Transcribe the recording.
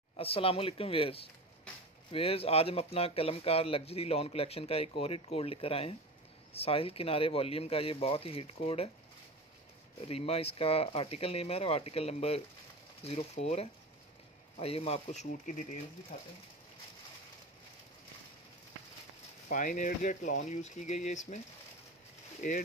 अस्सलाम वालेकुम व्यूअर्स, आज हम अपना कलमकार luxury lawn collection का एक और हिट कोड लेकर आए हैं। साहिल किनारे वॉल्यूम का ये बहुत ही हिट कोड है। रीमा इसका आर्टिकल नेम है और आर्टिकल नंबर 04 है। आइए हम आपको सूट की डिटेल्स दिखाते हैं। Fine air jet lawn use की गई है इसमें। एयर।